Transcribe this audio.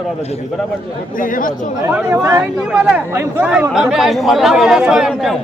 કરવા દો જેબી, બરાબર છે? એટલું કામ કરવા દો. પણ એવા નહીં મળે. તમે.